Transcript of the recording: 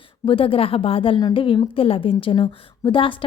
బుధగ్రహ బాధల నుండి విముక్తి లభించును. బుధాష్టమి.